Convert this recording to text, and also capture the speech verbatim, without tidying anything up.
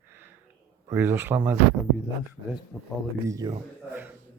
Произошла в мене така біда, що десь пропало відео.